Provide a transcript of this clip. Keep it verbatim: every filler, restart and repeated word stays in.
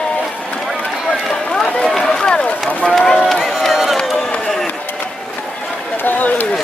頑張れ。